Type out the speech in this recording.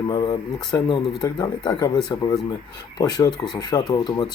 Ma ksenonów i tak dalej. Taka wersja, powiedzmy, po środku są światła automatyczne.